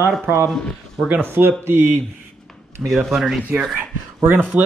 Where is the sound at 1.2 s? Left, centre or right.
Right.